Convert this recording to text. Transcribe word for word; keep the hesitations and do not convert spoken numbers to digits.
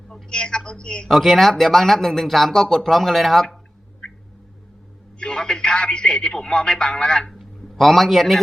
โอเคครับ โอเค โอเคนะครับ เดี๋ยวบังนับหนึ่งถึงสามก็กดพร้อมกันเลยนะครับ ถือว่าเป็นท่าพิเศษที่ผมมอบให้บังแล้วกัน ของบังเอียดนี่